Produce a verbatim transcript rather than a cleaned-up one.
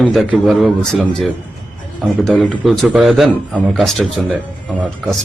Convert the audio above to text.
আমি তাকে বারবার বলছিলাম যে আমাকে তাহলে একটু পরিচয় করায় দেন আমার কাজটার জন্য, আমার কাজ।